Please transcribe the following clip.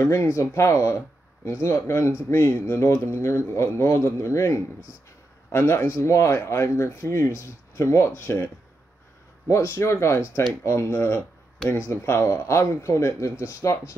Rings of Power is not going to be the Lord of the Rings, and that is why I refuse to watch it. What's your guys' take on the Rings of Power? I would call it the destruction.